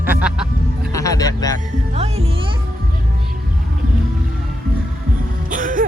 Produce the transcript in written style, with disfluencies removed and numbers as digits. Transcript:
แดกแดก เอาอีหลี